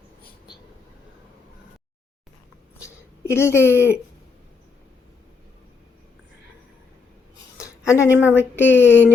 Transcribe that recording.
ಇಲ್ಲಿ ಅಂದರೆ ನಿಮ್ಮ ವ್ಯಕ್ತಿ.